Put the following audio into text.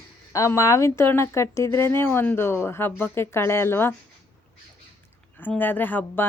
ಆ ಮಾವಿನ ತೋರಣ ಕಟ್ಟಿದ್ರೇ ಒಂದು ಹಬ್ಬಕ್ಕೆ ಕಳೆ ಅಲ್ವಾ? ಹಾಗಾದರೆ ಹಬ್ಬ.